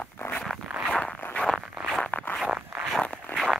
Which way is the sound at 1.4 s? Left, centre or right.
Left.